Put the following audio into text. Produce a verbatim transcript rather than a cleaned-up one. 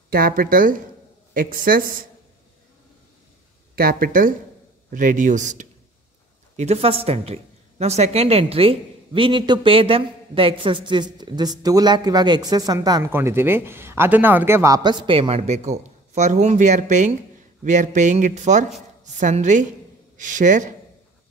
Capital excess, capital reduced. ಇದು first entry. ನಾವು second entry, we need to pay them the excess. This this two lakh ಇವಾಗ excess ಅಂತ ಅಂದ್ಕೊಂಡಿದ್ದೀವಿ. ಅದನ್ನು ಅವ್ರಿಗೆ ವಾಪಸ್ pay ಮಾಡಬೇಕು. For whom we are paying? We are paying it for sundry share.